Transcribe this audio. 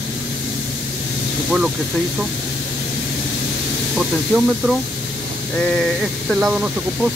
Que fue lo que se hizo. Potenciómetro. Este lado no se ocupó,